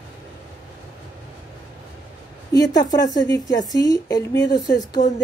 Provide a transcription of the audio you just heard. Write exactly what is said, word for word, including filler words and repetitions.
Y esta frase dice así: el miedo se esconde.